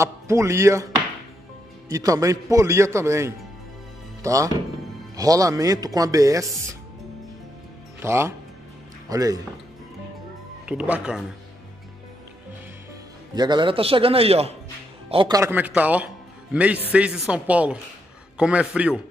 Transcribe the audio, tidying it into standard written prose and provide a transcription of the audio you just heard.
A polia e também polia também, tá? Rolamento com ABS, tá? Olha aí. Tudo bacana. E a galera tá chegando aí, ó. Ó o cara como é que tá, ó. Mês 6 em São Paulo. Como é frio.